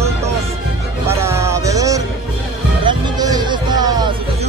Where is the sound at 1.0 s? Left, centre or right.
Centre.